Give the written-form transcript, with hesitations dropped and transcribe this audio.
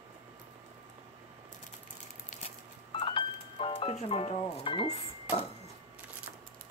Picture my dog Roof.